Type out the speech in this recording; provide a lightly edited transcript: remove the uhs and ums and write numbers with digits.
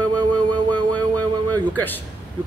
You cash.